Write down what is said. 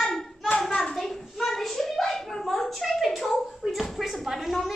Mum, they should be like remote shape until we just press a button on.